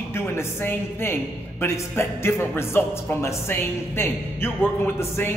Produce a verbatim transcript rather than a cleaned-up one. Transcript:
Doing the same thing, but expect different results from the same thing. You're working with the same